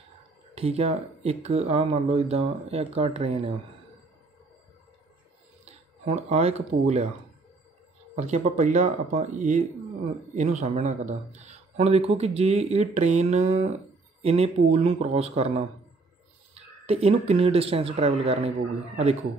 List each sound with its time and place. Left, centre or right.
0.6 s speech: right
5.7 s a sound: right
8.2 s speech: right